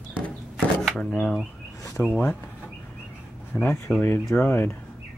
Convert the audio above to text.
For now. Still wet? And actually it dried.